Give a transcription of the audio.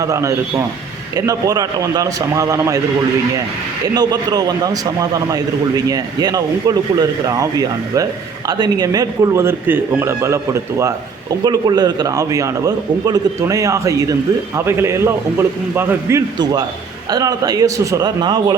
சமாதானம் இருக்கும். என்ன போராட்டம் வந்தாலும் சமாதானமாக எதிர்கொள்வீங்க. என்ன உபத்திரவம் வந்தாலும் சமாதானமாக எதிர்கொள்வீங்க. ஏன்னா உங்களுக்குள்ளே இருக்கிற ஆவியானவர் அதை நீங்கள் மேற்கொள்வதற்கு உங்களை பலப்படுத்துவார். உங்களுக்குள்ளே இருக்கிற ஆவியானவர் உங்களுக்கு துணையாக இருந்து அவைகளை எல்லாம் உங்களுக்கு முன்பாக வீழ்த்துவார். அதனால தான் இயேசு சொல்கிறார், நான்.